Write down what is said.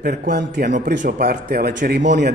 Per quanti hanno preso parte alla cerimonia.